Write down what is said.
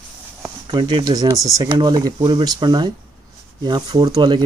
28 यहाँ से सेकंड वाले के पूरे बिट्स पढ़ना है, यहाँ फोर्थ वाले के।